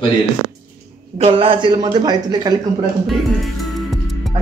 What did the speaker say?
ଗଲା ଆସିଲେ ମତେ ଭାଇଥିଲେ ଖାଲି କୁମ୍ପୁରା କୁମ୍ପୁରି।